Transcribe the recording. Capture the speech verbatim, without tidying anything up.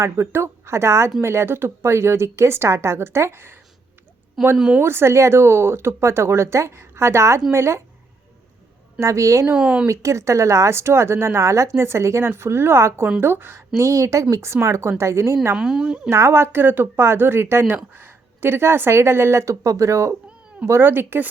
ಮಾಡಿಬಿಟ್ಟು ಅದಾದಮೇಲೆ ಅದು ತುಪ್ಪ ಹಿಡಿಯೋದಕ್ಕೆ ಸ್ಟಾರ್ಟ್ ಆಗುತ್ತೆ. ಒಂದು ಮೂರು ಸಲ ಅದು ತುಪ್ಪ ತಗೊಳುತ್ತೆ. ಅದಾದಮೇಲೆ ನಾವೇನು ಮಿಕ್ಕಿರ್ತಲ್ಲ ಲಾಸ್ಟು, ಅದನ್ನು ನಾಲ್ಕನೇ ಸಲಿಗೆ ನಾನು ಫುಲ್ಲು ಹಾಕ್ಕೊಂಡು ನೀಟಾಗಿ ಮಿಕ್ಸ್ ಮಾಡ್ಕೊತಾ ಇದ್ದೀನಿ. ನಮ್ಮ ನಾವು ಹಾಕಿರೋ ತುಪ್ಪ ಅದು ರಿಟರ್ನ್ ತಿರ್ಗಾ ಸೈಡಲ್ಲೆಲ್ಲ ತುಪ್ಪ ಬರೋ ಬರೋದಕ್ಕೆ.